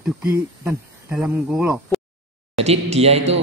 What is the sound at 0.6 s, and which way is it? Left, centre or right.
Speech, centre.